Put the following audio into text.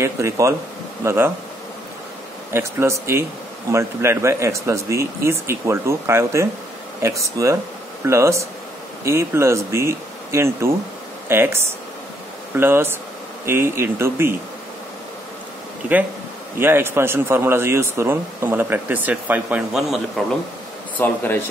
एक रिकॉल बघा, x plus a multiplied by x plus b is equal to काय होते? X square plus a plus b into x plus a into b. ठीक आहे. या expansion फॉर्म्युलाचा use करून तुम्हाला practice set 5.1 मधले प्रॉब्लेम सॉल्व्ह करायचे.